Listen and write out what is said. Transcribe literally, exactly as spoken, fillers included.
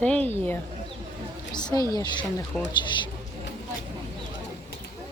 Все є. Все є, що не хочеш.